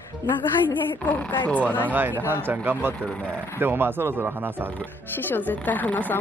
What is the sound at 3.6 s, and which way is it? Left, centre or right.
Speech, right.